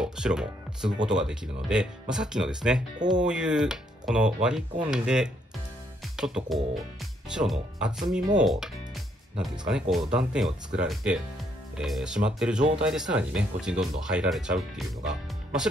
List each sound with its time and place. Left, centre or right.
0.0 s music: centre
1.0 s speech: centre
12.5 s speech: right
12.8 s speech: centre